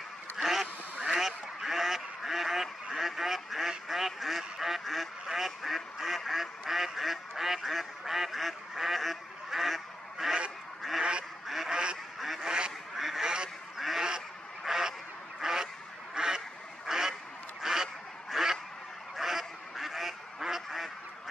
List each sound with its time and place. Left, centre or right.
0.4 s goose: centre
5.2 s duck: centre
5.6 s quack: centre
5.9 s duck: centre
11.0 s goose: right
11.4 s duck: centre
11.7 s duck: right
12.4 s quack: centre
12.9 s duck: centre
13.2 s duck: centre
13.7 s duck: centre
14.6 s goose: centre
17.6 s honk: centre
18.3 s goose: centre